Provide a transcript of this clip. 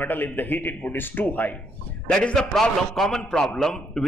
Metal if the heat input is too high. That is the problem, common problem.